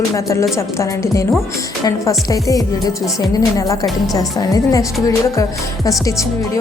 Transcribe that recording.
మెథడ్లో చెప్తానండి నేను. అండ్ ఫస్ట్ అయితే ఈ వీడియో చూసేయండి, నేను ఎలా కటింగ్ చేస్తాను అనేది. నెక్స్ట్ వీడియోలో స్టిచ్చింగ్ వీడియో.